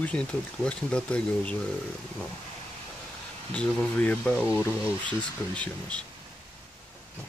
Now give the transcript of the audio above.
Później to właśnie dlatego, że no, drzewo wyjebało, urwało wszystko i się masz. No.